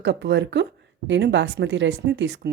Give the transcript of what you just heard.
Cup వరకు నేను బాస్మతి రైస్ని తీసుకున్నాను.